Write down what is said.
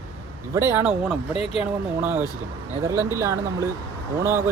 ഇവിടെയാണ് ഓണം, ഇവിടെയൊക്കെയാണ് വന്ന് ഓണം ആഘോഷിക്കുന്നത്. നെതർലൻഡിലാണ് നമ്മൾ ഓണം.